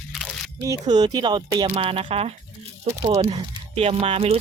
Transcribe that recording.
นี่คือที่เราเตรียมมานะคะ ทุกคนเตรียมมาไม่รู้